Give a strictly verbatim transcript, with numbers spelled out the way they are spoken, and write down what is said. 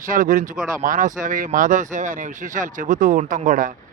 విషయాల గురించి కూడా మానవ సేవ మాధవ సేవ అనే విశేషాలు చెబుతూ ఉండటం కూడా.